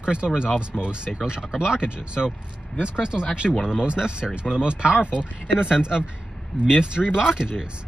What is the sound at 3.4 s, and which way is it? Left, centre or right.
Speech, left.